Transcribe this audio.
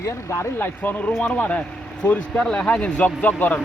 ইয়ান গাড়ির লাইট ফনর রুয়ার রুয়ারে ফরিষ্কার লেহা গিন জক জক গরের।